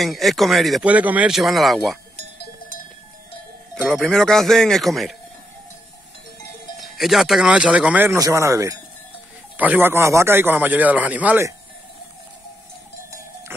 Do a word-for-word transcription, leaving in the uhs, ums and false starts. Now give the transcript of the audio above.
Es comer y después de comer se van al agua. Pero lo primero que hacen es comer. Ellas hasta que no las echan de comer no se van a beber. Pasa igual con las vacas y con la mayoría de los animales.